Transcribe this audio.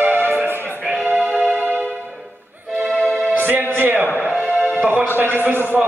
Всем тем, кто хочет найти смысл слов.